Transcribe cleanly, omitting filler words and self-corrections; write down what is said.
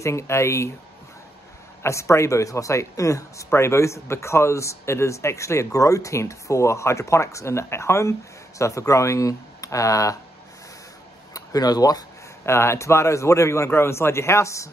A spray booth. I say spray booth because it is actually a grow tent for hydroponics at home. So for growing who knows what, tomatoes, whatever you want to grow inside your house.